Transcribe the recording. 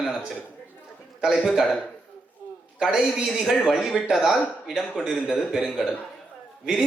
நினைச்சிருக்கும். தலைப்பு கடல். கடை வீதிகள் வழிவிட்டதால் இடம் கொண்டிருந்தது பெருங்கடல்.